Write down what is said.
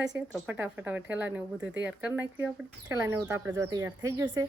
છે. તો ફટાફટ હવે ઠેલાને એવું બધું તૈયાર કરી નાખ્યું આપણે. ઠેલાને એવું તો આપણે જો તૈયાર થઈ ગયું છે.